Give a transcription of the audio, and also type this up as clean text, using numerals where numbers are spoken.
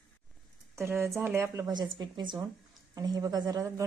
तर झालं आहे आपलं भज्याचं पीठ भिजवून. आणि हे बघा जरा.